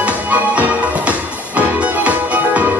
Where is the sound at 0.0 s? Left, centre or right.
Centre.